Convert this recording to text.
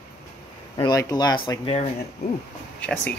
Or like the last like variant. Ooh, Chessie.